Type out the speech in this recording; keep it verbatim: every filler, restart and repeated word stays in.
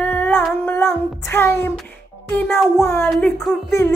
Long, long time in a one little village.